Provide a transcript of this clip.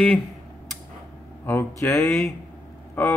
Okay.